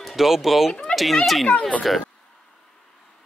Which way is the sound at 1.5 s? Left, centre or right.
Left.